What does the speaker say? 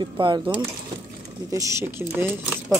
Pardon. Bir de şu şekilde.